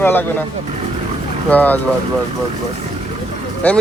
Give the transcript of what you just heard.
লাগবে না, বাস বাস বাস বাস বাস।